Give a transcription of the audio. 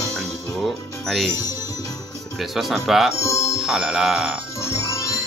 Un niveau. Allez, s'il te plaît, sois sympa. Ah là là.